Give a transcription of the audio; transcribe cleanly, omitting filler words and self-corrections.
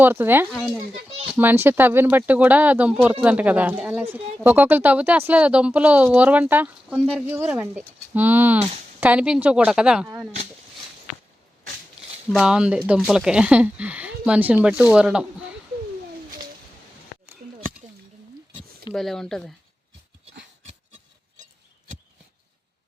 ఊరుతుంది. అవునండి. మనిషి తవ్విని బట్టి కూడా దుంప ఊరుతుందంట కదా. అలా ఒక్కొక్కరు తవ్వితే అసలు దుంపలు ఊరవంట. కొందరికి ఊరవండి. కనిపించవు కూడా కదా. అవునండి. బాగుంది దుంపలకి మనిషిని బట్టి ఊరడం భలే ఉంటుంది.